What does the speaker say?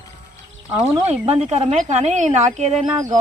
అవును, ఇబ్బందికరమే, కానీ నాకేదైనా.